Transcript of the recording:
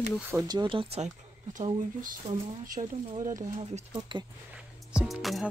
Look for the other type that I will use for my wash. I don't know whether they have it. Okay, I think they have.